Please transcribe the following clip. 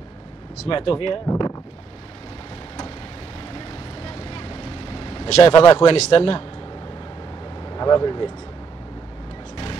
سمعتوا فيها؟ شايف هذاك وين يستنى؟ على باب البيت.